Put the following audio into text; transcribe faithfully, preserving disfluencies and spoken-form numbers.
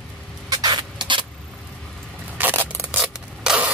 (no speech)